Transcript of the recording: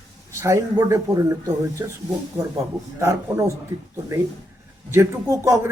সাইনবোর্ডে পরিণত হয়েছে শুভঙ্কর বাবু, তার কোনো অস্তিত্ব নেই। যেটুকু কংগ্রেস।